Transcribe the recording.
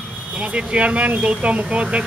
আমাদের চেয়ারম্যান গৌতম মুখোপাধ্যায়।